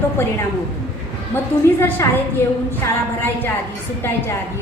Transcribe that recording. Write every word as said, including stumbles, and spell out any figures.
तो परिणाम होतो. मग तुम्ही जर शाळेत येऊन शाळा भरायच्या आधी, सुटायच्या आधी.